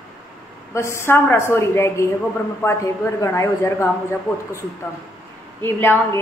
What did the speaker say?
बस सामरा सोरी रह गई है, गोबर में पाथे पर घणा ही हो जा, घाम हो जा बहुत कसूता। इब ल्यावांगे।